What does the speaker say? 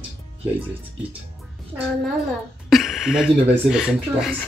Here is it. Eat. No, no, no. Imagine if I say the same to tax.